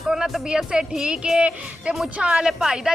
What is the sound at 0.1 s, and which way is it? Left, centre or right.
Speech, centre.